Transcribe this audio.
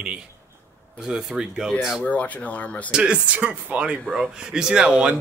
Those are the three goats. Yeah, we were watching arm wrestling. It's too funny, bro. You see that one